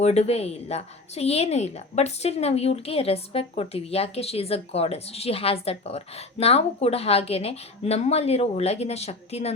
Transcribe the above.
ಒಡವೆ ಇಲ್ಲ, ಸೊ ಏನೂ ಇಲ್ಲ. ಬಟ್ ಸ್ಟಿಲ್ ನಾವು ಇವ್ಳಿಗೆ ರೆಸ್ಪೆಕ್ಟ್ ಕೊಡ್ತೀವಿ. ಯಾಕೆ? She is a goddess, she has that power. ನಾವು ಕೂಡ ಹಾಗೇ ನಮ್ಮಲ್ಲಿರೋ ಒಳಗಿನ ಶಕ್ತಿನ.